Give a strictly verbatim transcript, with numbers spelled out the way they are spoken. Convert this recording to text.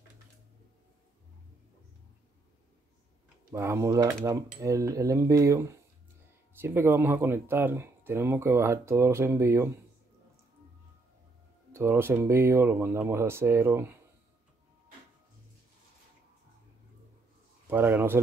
Bajamos la, la, el, el envío. Siempre que vamos a conectar, tenemos que bajar todos los envíos. Todos los envíos los mandamos a cero para que no se